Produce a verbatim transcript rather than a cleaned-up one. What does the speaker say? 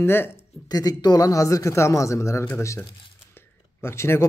Tetikte olan hazır kıta malzemeler arkadaşlar. Bak çineko.